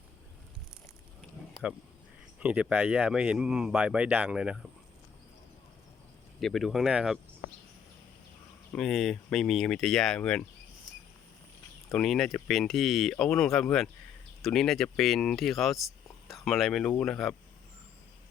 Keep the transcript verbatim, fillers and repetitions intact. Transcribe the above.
ครับ เห็นแต่ปลายหญ้าไม่เห็นใบไม้ด่างเลยนะครับ เดี๋ยวไปดูข้างหน้าครับ ไม่ไม่มีมีแต่หญ้าเพื่อน ตรงนี้น่าจะเป็นที่โอ้นู่นครับเพื่อน ตรงนี้น่าจะเป็นที่เขา ทำอะไรไม่รู้นะครับ